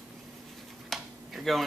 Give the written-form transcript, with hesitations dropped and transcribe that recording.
You're going.